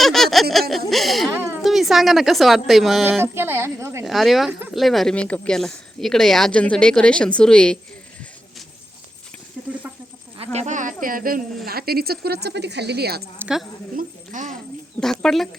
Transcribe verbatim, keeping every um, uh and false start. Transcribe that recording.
तुम्ही सांगा ना कसं वाटतंय मग. अरे वा, लय भारी मेकअप केला. इकडे आजनचं डेकोरेशन सुरू आहे. आत्या बा, आत्या आत्यानी चतकुरात चपाती खाल्लेली आहे आज. का धाक पडला?